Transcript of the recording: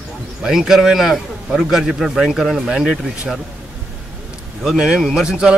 భయంకరమైన, ఫరూక్ గారు చెప్పినట్టు భయంకరమైన మ్యాండేటరీ ఇచ్చినారు. ఈరోజు మేమేం విమర్శించాలని.